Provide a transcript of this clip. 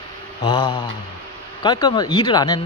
아, 깔끔한 일을 안 했나?